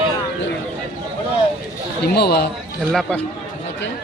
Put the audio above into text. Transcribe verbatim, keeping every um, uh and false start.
ನಿಮ್ಮವ? ಎಲ್ಲಪ್ಪ. ಮತ್ತೆ?